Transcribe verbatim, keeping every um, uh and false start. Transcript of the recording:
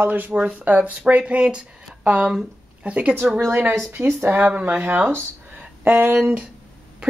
Worth of spray paint. Um, I think it's a really nice piece to have in my house and